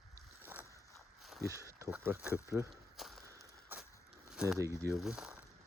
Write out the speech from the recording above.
Bir toprak köprü. Nereye gidiyor bu?